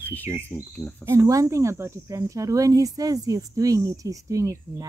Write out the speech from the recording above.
Efficiency in Burkina Faso. And one thing about Ibrahim Traore, when he says he's doing it, he's doing it now.